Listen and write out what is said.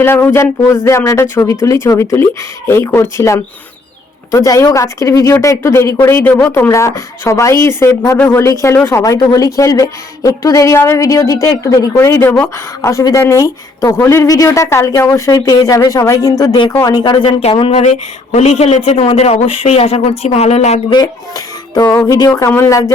উজান pose দিয়ে আমরা একটা ছবি তুলি ছবি তুলি এই করছিলাম। তো যাই হোক, আজকের ভিডিওটা একটু দেরি করেই দেবো, তোমরা সবাই সেফভাবে হোলি খেলো, সবাই তো হোলি খেলবে, একটু দেরি হবে ভিডিও দিতে, একটু দেরি করেই দেবো, অসুবিধা নেই। তো হোলির ভিডিওটা কালকে অবশ্যই পেয়ে যাবে সবাই, কিন্তু দেখো অনিক আর উজান কেমনভাবে হোলি খেলেছে, তোমাদের অবশ্যই আশা করছি ভালো লাগবে। তো ভিডিও কেমন লাগছে?